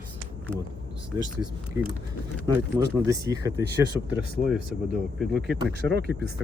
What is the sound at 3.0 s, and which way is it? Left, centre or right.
Speech, centre.